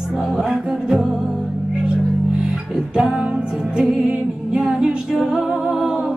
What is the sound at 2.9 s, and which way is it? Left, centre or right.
Music, centre.